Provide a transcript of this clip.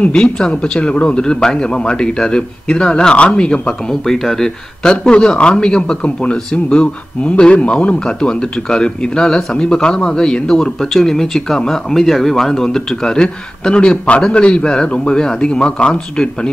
Beep song பிரச்சனையில கூட வந்துட்டு பயங்கரமா மாட்டிக்கிட்டாரு. இதனால ஆன்மீகம் பக்கமும் போயிட்டாரு. தற்போது ஆன்மீகம் பக்கம் போன சிம்பு மும்பை மௌனம் காத்து வந்துட்டு இருக்காரு. இதனால சமீப காலமாக எந்த ஒரு பிரச்சனையுமே சிக்காம அமைதியாகவே வாழ்ந்து வந்துட்டு இருக்காரு. தன்னுடைய படங்களில் வேற ரொம்பவே அதிகமா கான்சென்ட்ரேட் பண்ணி